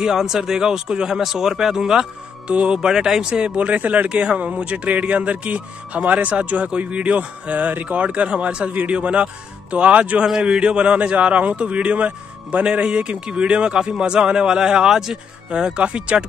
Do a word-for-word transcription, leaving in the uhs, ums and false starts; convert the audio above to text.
Answer देगा उसको जो है मैं सौ रुपया दूंगा। तो बड़े टाइम से बोल रहे थे लड़के हम मुझे ट्रेड के अंदर कि हमारे साथ जो है कोई वीडियो रिकॉर्ड कर, हमारे साथ वीडियो बना। तो आज जो है मैं वीडियो बनाने जा रहा हूँ, तो वीडियो में बने रहिए क्योंकि वीडियो में काफ़ी मज़ा आने वाला है। आज काफ़ी चट।